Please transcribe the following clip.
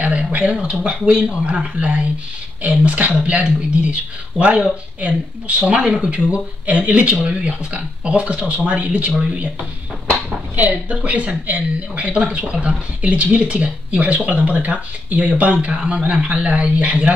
Aadaya waxay la noqotay wax weyn oo macnaha maxaa lahay maskaxda bini'aadamku ay diideyso, waayo Soomaaliya markuu joogo eligible ayuu yahay qofkan, oo qof kasta oo Soomaaliya eligible ayuu yahay. Dadku waxay badanka isku qaldaan eligibility-ga iyo waxay isku qaldaan badanka iyo ban-ka ama macnaha maxaa lahay xayiraad.